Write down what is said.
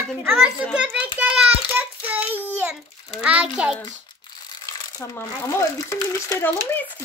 Ama şu köpekler erkek söyleyeyim. Öyle Erkek. Mi? Tamam ama bütün minişleri alamayız ki.